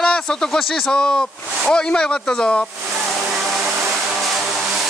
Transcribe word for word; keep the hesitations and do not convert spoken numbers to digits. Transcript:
外腰、そう。お、今よかったぞ。